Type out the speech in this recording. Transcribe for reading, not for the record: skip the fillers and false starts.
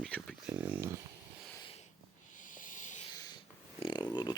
Bir köpeklerin yanına. Burada.